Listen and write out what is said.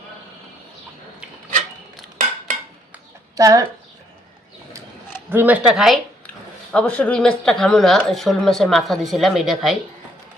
তার রুই মাছটা খাই, অবশ্য রুই মাছটা খামো না, শোল মাছের মাথা দিছিলাম, এটা খাই।